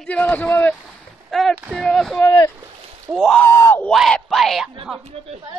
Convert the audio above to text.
Tírala suave. Tírala suave. ¡Wow! ¡Huepa!